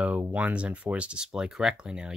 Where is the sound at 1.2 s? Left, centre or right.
Centre.